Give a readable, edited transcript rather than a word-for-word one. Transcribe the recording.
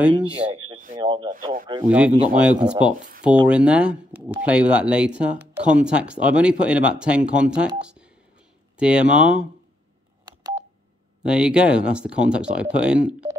We've even got my OpenSpot 4 in there. We'll play with that later. Contacts. I've only put in about 10 contacts. DMR. There you go. That's the contacts that I put in.